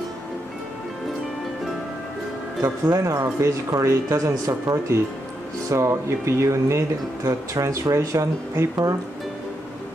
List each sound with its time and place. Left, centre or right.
2.6 s speech: right
4.5 s speech: right
5.7 s speech: right